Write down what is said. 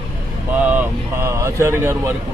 మా ఆచార్య గారు వారి.